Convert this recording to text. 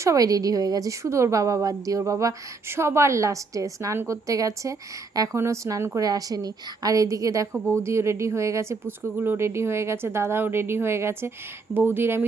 সবাই রেডি হয়ে গেছে, শুধু ওর বাবা বাদ দিয়ে। ওর বাবা সবার লাস্টে স্নান করতে গেছে, এখনও স্নান করে আসেনি। আর এদিকে দেখো বৌদিও রেডি হয়ে গেছে, পুচকুগুলো রেডি হয়ে গেছে, দাদাও রেডি হয়ে গেছে। বৌদির আমি।